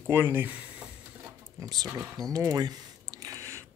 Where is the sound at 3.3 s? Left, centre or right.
Right.